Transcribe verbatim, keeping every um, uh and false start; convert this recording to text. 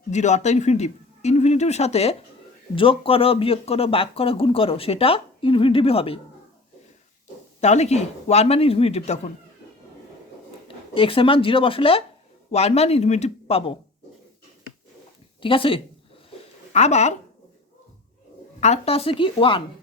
Zero অর্থাৎ infinitive. ইনফিনিটিভের সাথে যোগ করো, বিয়োগ করো, ভাগ করো, গুণ করো, সেটা ইনফিনিটিভই হবে। তাহলে কি ওয়ান মান ইনফিনিটিভ। তখন এক্সের মান জিরো বসালে ওয়ান মান ইনফিনিটিভ পাবো, ঠিক আছে? আবার আরেকটা আছে কি ওয়ান।